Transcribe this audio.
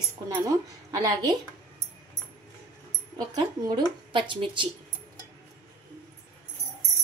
తీసుకున్నాను. అలాగే ఒక 3 పచ్చిమిర్చి.